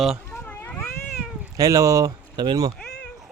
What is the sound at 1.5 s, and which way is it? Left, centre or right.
Speech, right.